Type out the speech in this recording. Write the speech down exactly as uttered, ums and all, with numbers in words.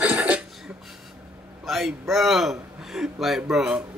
Like, bruh. Like, bruh.